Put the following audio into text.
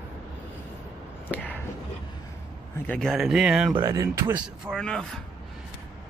I think I got it in, but I didn't twist it far enough.